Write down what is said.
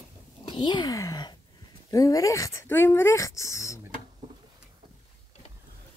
Ja. Doe je hem weer dicht? Doe je hem weer dicht?